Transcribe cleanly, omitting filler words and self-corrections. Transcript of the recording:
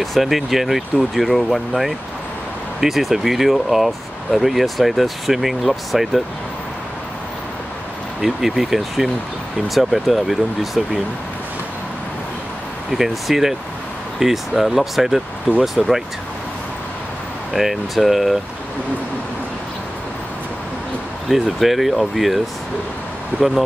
17 January 2019. This is a video of a red ear slider swimming lopsided. If he can swim himself better, we don't disturb him. You can see that he's lopsided towards the right, and this is very obvious because